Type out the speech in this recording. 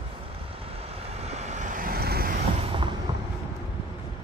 (no speech)